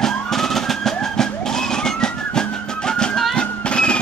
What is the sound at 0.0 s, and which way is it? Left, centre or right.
Emergency vehicle, centre.